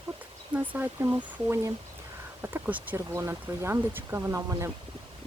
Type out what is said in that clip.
От на задньому фоні. А також червона трояндочка, вона у мене.